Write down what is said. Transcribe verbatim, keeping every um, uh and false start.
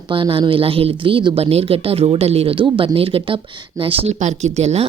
ನಾನು ಎಲ್ಲ ಹೇಳಿದ್ವಿ, ಇದು ಬನ್ನೇರ್ಘಟ್ಟ ರೋಡಲ್ಲಿರೋದು. ಬನ್ನೇರ್ಘಟ್ಟ ನ್ಯಾಷನಲ್ ಪಾರ್ಕ್ ಇದೆಯಲ್ಲ.